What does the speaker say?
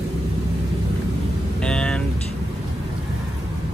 And.